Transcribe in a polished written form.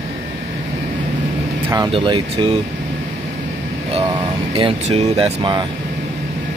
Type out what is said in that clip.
Time delay 2, M2, that's my